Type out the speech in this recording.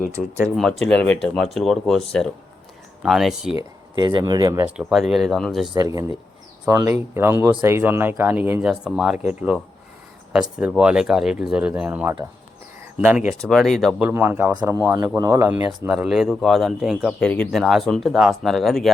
చూచేసరికి మచ్చులు నిలబెట్టారు, మచ్చులు కూడా కోసేశారు. Non AC Teja medium బెస్ట్లో 10,500 చేసి జరిగింది. చూడండి, రంగు సైజు ఉన్నాయి, కానీ ఏం చేస్తాం, మార్కెట్లో పరిస్థితులు పోలేక ఆ రేట్లు జరుగుతాయి అన్నమాట. దానికి ఇష్టపడి డబ్బులు మనకు అవసరము అనుకునే వాళ్ళు అమ్మేస్తున్నారు. లేదు కాదంటే ఇంకా పెరిగిద్దని ఆశ ఉంటే దాస్తున్నారు. కానీ.